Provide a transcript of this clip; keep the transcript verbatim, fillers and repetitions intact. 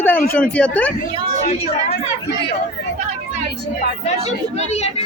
Kadarmış onun fiyatı?